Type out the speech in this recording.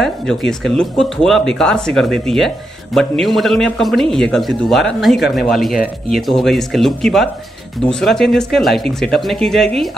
जो कि इसके लुक को थोड़ा बेकार से कर देती है। But new model में अब कंपनी ये गलती दोबारा नहीं करने वाली है। ये तो हो गई इसके लुक की बात। दूसरा चेंज इसके लाइटिंग सेटअप में की जाएगी।